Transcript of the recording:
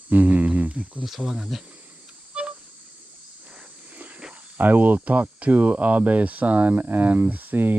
この沢がね。 I will talk to Abe-san and see.